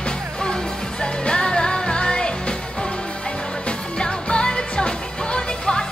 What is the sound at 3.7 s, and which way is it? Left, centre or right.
Music, left.